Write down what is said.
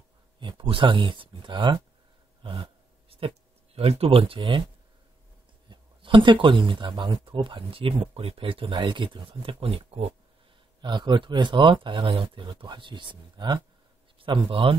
예, 보상이 있습니다. 스텝 12번째 선택권입니다. 망토, 반지, 목걸이, 벨트, 날개 등 선택권이 있고 그걸 통해서 다양한 형태로 또 할 수 있습니다. 13번.